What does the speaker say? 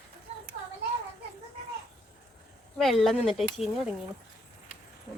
വെള്ളം നിന്നിട്ട് ചീഞ്ഞു തുടങ്ങിയാണ്.